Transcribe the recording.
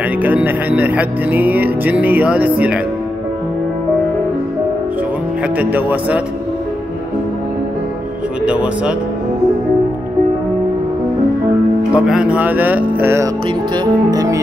يعني كأنه حد هني جني جالس يلعب. شوفوا حتى الدواسات، شوفوا الدواسات. طبعا هذا قيمته.